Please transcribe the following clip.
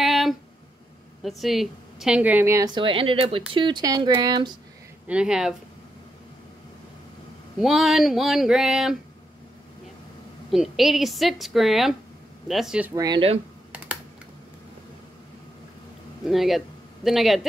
Gram. Let's see, 10 gram, yeah. So I ended up with two 10 grams, and I have 1 1 gram, and 86 gram. That's just random. And then I got